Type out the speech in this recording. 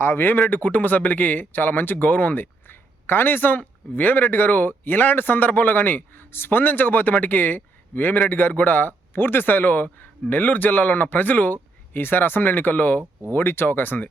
ఆ వేమిరెడ్డి కుటుంబ సభ్యులకి చాలా మంచి గౌరవం ఉంది. కనీసం వేమిరెడ్డి గారు ఇలాంటి సందర్భంలో కానీ స్పందించకపోతే మటుకి వేమిరెడ్డి గారు కూడా పూర్తి స్థాయిలో నెల్లూరు జిల్లాలో ఉన్న ప్రజలు ఈసారి అసెంబ్లీ ఎన్నికల్లో ఓడించే అవకాశం ఉంది.